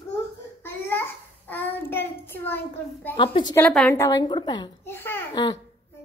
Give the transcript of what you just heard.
எல்லாம் ட்ரெஸ் வாங்கி கொடுப்பேன். அப்பிச்சிக்கெல்லாம் பேண்ட்டாக வாங்கி கொடுப்பேன். ஆ.